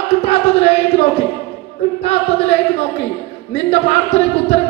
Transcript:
കിട്ടാത്തതിലേക്ക് നോക്കി, കിട്ടാത്തതിലേക്ക് നോക്കി. നിന്റെ പ്രാർത്ഥനയ്ക്ക് ഉത്തരം.